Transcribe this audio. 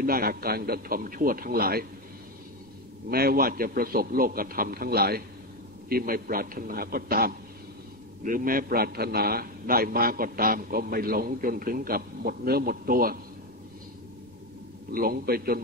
ได้จากการกระทำชั่วทั้งหลาย แม้ว่าจะประสบโลกธรรมทั้งหลาย ที่ไม่ปรารถนาก็ตาม หรือแม้ปรารถนาได้มาก็ตามก็ไม่หลงจนถึงกับหมดเนื้อหมดตัว หลงไปจน